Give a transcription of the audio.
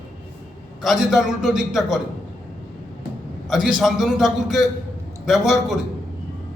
কাজে তার উল্টো দিকটা করে। আজকে শান্তনু ঠাকুরকে ব্যবহার করে।